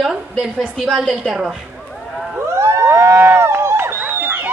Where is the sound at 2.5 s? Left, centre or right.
Right.